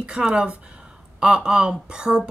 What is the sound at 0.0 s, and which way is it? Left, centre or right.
Speech, centre.